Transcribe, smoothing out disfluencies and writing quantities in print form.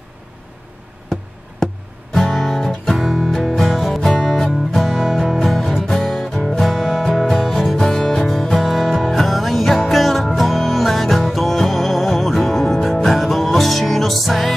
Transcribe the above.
華やかな女が通る幻の世。